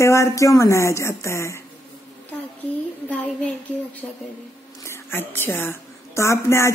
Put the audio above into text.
त्योहार क्यों मनाया जाता है? ताकि भाई बहन की रक्षा करे। अच्छा, तो आपने आज।